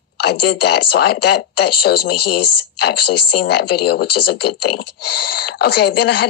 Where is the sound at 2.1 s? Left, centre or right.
Left.